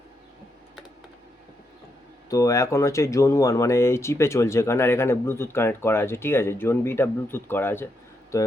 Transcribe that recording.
তো এখন হচ্ছে জোন 1, মানে এই চিপে চলছে এখানে, আর এখানে ব্লুটুথ কানেক্ট করা আছে, ঠিক আছে। জোন বিটা ব্লুটুথ করা আছে। তো।